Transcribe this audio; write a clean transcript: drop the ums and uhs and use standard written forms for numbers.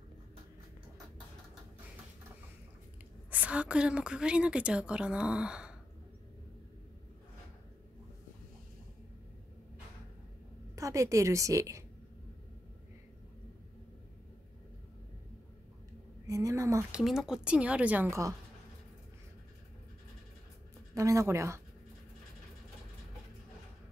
サークルもくぐり抜けちゃうからな。食べてるし。ねねママ、君のこっちにあるじゃんか。ダメだこりゃ。